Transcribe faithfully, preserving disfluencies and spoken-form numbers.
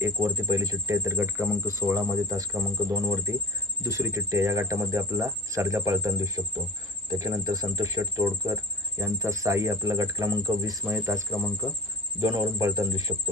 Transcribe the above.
एकवरती पहिली चिठ्ठी आहे, तर गट क्रमांक सोळामध्ये तास क्रमांक दोनवरती दुसरी चिठ्ठी आहे. या गटामध्ये आपला सर्जा पळताना दिसू शकतो. त्याच्यानंतर संतोष शेठ तोडकर यांचा साई आपला गट क्रमांक वीसमध्ये तास क्रमांक दोनवरून पळताना दिसू शकतो.